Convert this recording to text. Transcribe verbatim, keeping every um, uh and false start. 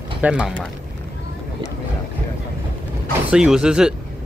在忙吗？是有事是。